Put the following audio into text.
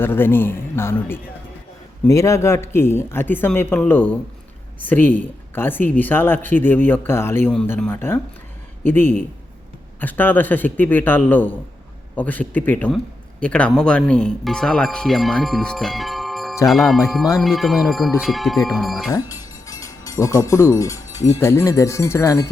కుదరదని నానుడి. మీరాఘాట్కి అతి సమీపంలో శ్రీ కాశీ విశాలాక్షి దేవి యొక్క ఆలయం ఉందన్నమాట. ఇది అష్టాదశ శక్తిపీఠాల్లో ఒక శక్తిపీఠం. ఇక్కడ అమ్మవారిని విశాలాక్షి అమ్మ అని పిలుస్తారు. చాలా మహిమాన్వితమైనటువంటి శక్తిపీఠం అన్నమాట. ఒకప్పుడు ఈ తల్లిని దర్శించడానికి.